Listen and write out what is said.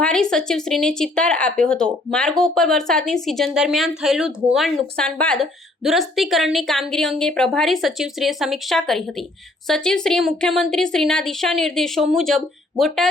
પ્રભારી સચિવશ્રીને ચિતાર આપ્યો હતો. માર્ગો ઉપર વરસાદની સિઝન દરમિયાન થયેલું ધોવાણ નુકસાન બાદ દુરસ્તીકરણની કામગીરી અંગે પ્રભારી સચિવશ્રીએ સમીક્ષા કરી હતી. સચિવશ્રીએ મુખ્યમંત્રી શ્રીના દિશા નિર્દેશો મુજબ બોટાદ.